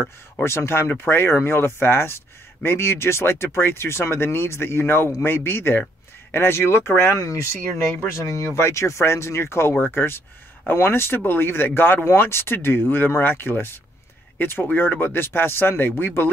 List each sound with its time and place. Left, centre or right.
0.4 s speech: left
8.5 s speech: left